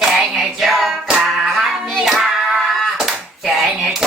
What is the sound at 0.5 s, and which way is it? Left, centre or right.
Speech, centre.